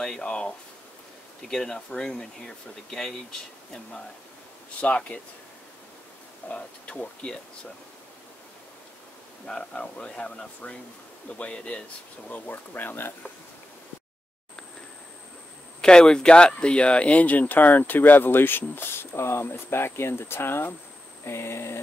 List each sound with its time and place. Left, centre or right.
0.2 s speech: centre
4.9 s speech: left
6.5 s speech: left
9.5 s speech: centre
12.3 s speech: left
15.8 s speech: centre; by 20.7 s left
21.3 s a sound: left